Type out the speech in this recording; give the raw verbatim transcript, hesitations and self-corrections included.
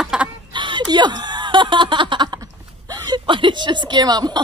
Yo. Why did you scare my mom?